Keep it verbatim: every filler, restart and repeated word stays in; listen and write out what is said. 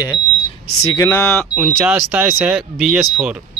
है। सिग्ना उनचास सताईस है, B S four.